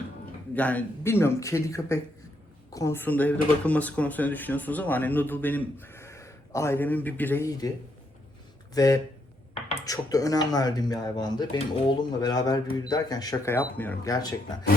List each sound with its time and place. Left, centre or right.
0.5 s speech: centre
8.7 s speech: centre